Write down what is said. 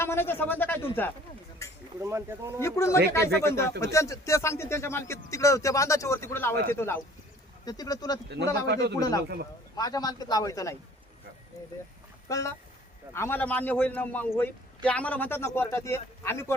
म्हणायचा संबंध काय तुमचा? इकडून म्हणजे काय संबंध? मग ते सांगतील त्यांच्या मालकीत तिकडं त्या बांधाच्या वरती कुठे लावायचे तो लाव. ते तिकडे तुला कुठं लावायचं कुठं लाव, माझ्या मालकीत लावायचं नाही. कळलं? आम्हाला मान्य होईल ना होईल. ते आम्हाला म्हणतात ना कोर्टात ये, आम्ही.